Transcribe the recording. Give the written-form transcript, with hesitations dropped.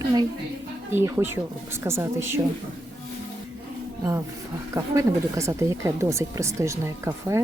І хочу сказати, що в кафе, не буду казати, яке досить престижне кафе.